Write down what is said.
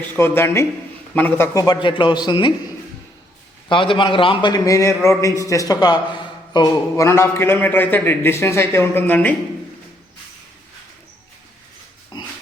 చేసుకోవద్దండి. మనకు తక్కువ బడ్జెట్లో వస్తుంది. కాకపోతే మనకు రాంపల్లి మెయిన్ రోడ్ నుంచి జస్ట్ ఒక 1.5 కిలోమీటర్ అయితే డిస్టెన్స్ అయితే ఉంటుందండి.